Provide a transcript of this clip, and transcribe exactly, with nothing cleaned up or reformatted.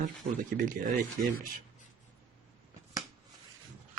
Buradaki bilgileri ekleyebilir.